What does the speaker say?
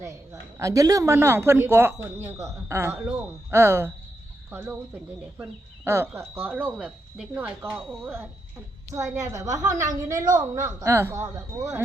ได้ก็ อย่าลืมว่าน้องเพิ่นเกาะ คนหยังก็เกาะโลง เออ เกาะโลงมันเป็นจังได๋เพิ่น เออ ก็เกาะโลงแบบเด็กน้อยเกาะโอ้ยอันซอยแน่แบบว่าเฮานั่งอยู่ในโลงเนาะก็ เออ เกาะแบบโอ้ย